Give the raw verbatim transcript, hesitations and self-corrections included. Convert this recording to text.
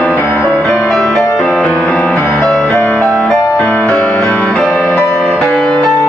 (no speech)